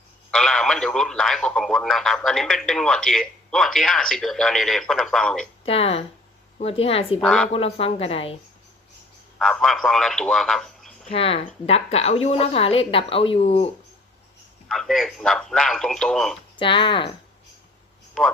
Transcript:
ข้างล่างมันจะรุดหลายกว่าข้างบนนะครับ อันนี้เป็นงวดที่ 51แล้วนี่เลยคนละฟังนี่ จ้างวดที่50แล้วเราก็เราฟังก็ได้ ครับมาฟังละตัวครับ ค่ะ ดับก็เอาอยู่เนาะค่ะ เลขดับเอาอยู่ ครับเลขดับล่างตรง จ้า ๆงวด